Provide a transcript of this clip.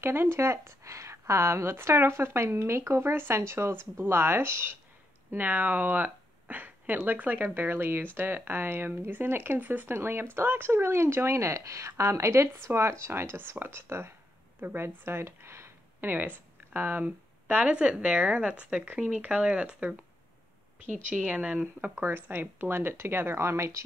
Get into it. Let's start off with my Make Over Essentials blush. Now, it looks like I barely used it. I am using it consistently. I'm still actually really enjoying it. I did swatch, oh, I just swatched the red side. Anyways, that is it there. That's the creamy color, that's the peachy, and then of course I blend it together on my cheek.